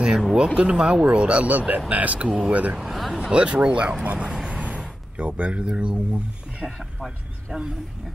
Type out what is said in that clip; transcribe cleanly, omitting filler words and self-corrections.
And welcome to my world. I love that nice cool weather. Let's roll out, Mama. Y'all better there, little woman? Yeah, watch this gentleman here.